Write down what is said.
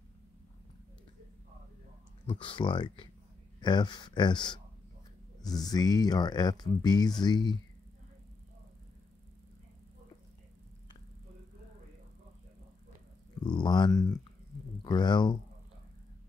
Looks like FSZ or FBZ. Langrel.